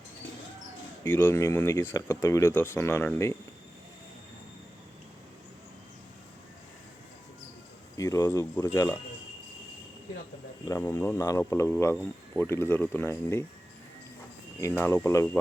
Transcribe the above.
ఈరోజు మీ ముందుకి సరికొత్త వీడియోతో వస్తున్నానండి. ఈరోజు గురజాల గ్రామంలో నాలుగుపల్ల విభాగం పోటీలు జరుగుతున్నాయండి. ఈ నాలుగుపల్ల విభాగం.